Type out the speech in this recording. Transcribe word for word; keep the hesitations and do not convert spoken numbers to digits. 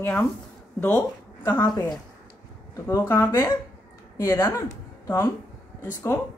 हम दो कहाँ पे है, तो दो कहाँ पे है, ये रहा ना, तो हम इसको।